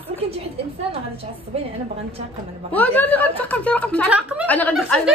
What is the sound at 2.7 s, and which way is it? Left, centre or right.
A woman's voice, centre.